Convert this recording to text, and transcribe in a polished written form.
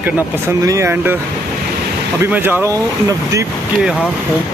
करना पसंद नहीं है। एंड अभी मैं जा रहा हूँ नवदीप के यहाँ होम।